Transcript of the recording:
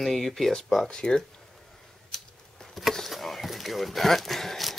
The UPS box here. So here we go with that.